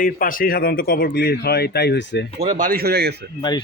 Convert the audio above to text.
পাশেই সাধারণত কবরগুলি হয়, তাই হয়েছে। পরে বাড়ি সরে গেছে। বাড়ি।